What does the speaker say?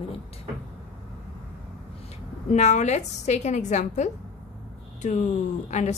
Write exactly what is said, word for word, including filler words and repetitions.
Now let's take an example to understand.